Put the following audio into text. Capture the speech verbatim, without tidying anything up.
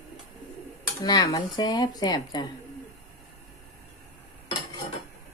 น้ำมันแซ่บแซ่บจ้ะ